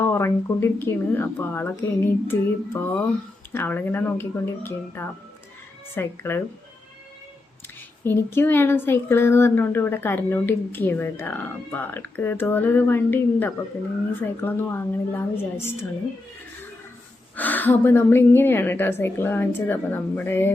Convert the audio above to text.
ഉറങ്ങിക്കൊണ്ടിരിക്കുകയാണ്. അപ്പോൾ ആളൊക്കെ എണീറ്റ് ഇപ്പോൾ അവളിങ്ങനെ നോക്കിക്കൊണ്ടിരിക്കുകയാണ് കേട്ടോ സൈക്കിള്. എനിക്ക് വേണം സൈക്കിള് എന്ന് പറഞ്ഞുകൊണ്ട് ഇവിടെ കരഞ്ഞുകൊണ്ടിരിക്കുകയാണ് കേട്ടോ. അപ്പോൾ ആൾക്ക് ഇതുപോലൊരു വണ്ടി ഉണ്ട്. അപ്പോൾ പിന്നെ ഇനി സൈക്കിളൊന്നും വാങ്ങണില്ല എന്ന് വിചാരിച്ചിട്ടാണ്. അപ്പോൾ നമ്മളിങ്ങനെയാണ് കേട്ടോ സൈക്കിൾ വാങ്ങിച്ചത്. അപ്പോൾ നമ്മുടെ